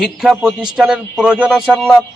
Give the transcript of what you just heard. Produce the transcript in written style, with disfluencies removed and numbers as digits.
শিক্ষা প্রতিষ্ঠানের প্রয়োজন আছে আল্লাহ।